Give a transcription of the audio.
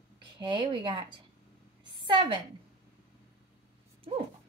Okay, we got 7. Ooh.